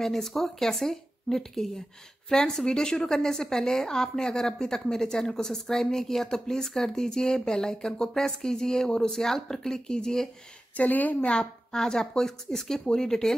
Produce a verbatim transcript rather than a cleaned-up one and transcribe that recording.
मैंने इसको कैसे निट की है। फ्रेंड्स, वीडियो शुरू करने से पहले आपने अगर अभी तक मेरे चैनल को सब्सक्राइब नहीं किया तो प्लीज़ कर दीजिए, बेल आइकन को प्रेस कीजिए और उसे ऑल पर क्लिक कीजिए। चलिए मैं आप आज आपको इस, इसकी पूरी डिटेल।